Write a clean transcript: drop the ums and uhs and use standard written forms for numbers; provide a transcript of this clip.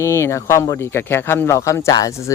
นะ ความบ่ดีก็แค่คำเว้าคำจาซื่อๆ